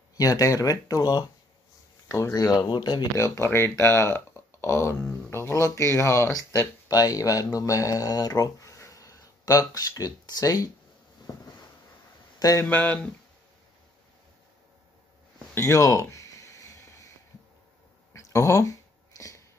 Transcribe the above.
Ja tervetuloa tosiaan uuteen videopariin. Tää on vlogihaastepäivä numero 27. Joo. Oho.